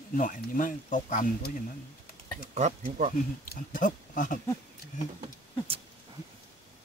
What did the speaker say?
Nọi ni ma tốc căm thôi chứ mà. Cắp, không có. Ăn tớp.